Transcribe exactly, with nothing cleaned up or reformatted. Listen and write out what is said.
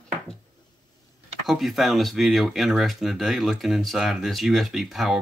Hope you found this video interesting today, looking inside of this U S B power